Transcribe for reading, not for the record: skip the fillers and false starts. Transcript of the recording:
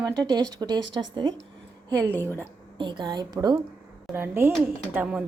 అంటే టేస్ట్కు టేస్ట్ వస్తుంది, హెల్దీ కూడా. ఇక ఇప్పుడు చూడండి, ఇంతకుముందు.